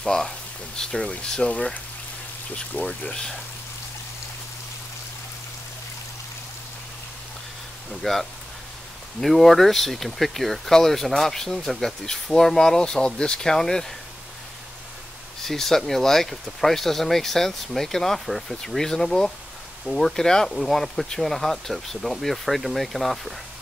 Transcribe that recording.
Spa in sterling silver, just gorgeous. I've got new orders, so you can pick your colors and options. I've got these floor models all discounted. See something you like. If the price doesn't make sense, make an offer. If it's reasonable, we'll work it out. We want to put you in a hot tub, so don't be afraid to make an offer.